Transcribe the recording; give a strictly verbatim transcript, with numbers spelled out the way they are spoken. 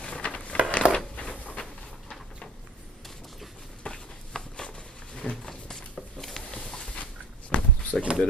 Okay. Second bid.